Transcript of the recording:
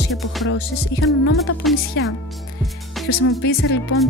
Οι αποχρώσεις είχαν ονόματα από νησιά. Χρησιμοποίησα λοιπόν